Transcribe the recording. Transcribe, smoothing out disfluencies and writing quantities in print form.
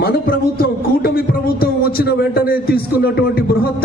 మన ప్రభుత్వం, కూటమి ప్రభుత్వం వచ్చిన వెంటనే తీసుకున్నటువంటి బృహత్.